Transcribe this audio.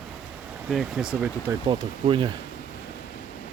Pięknie sobie tutaj potok płynie.